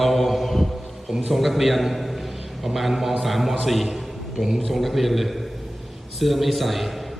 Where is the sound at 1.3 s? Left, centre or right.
Centre.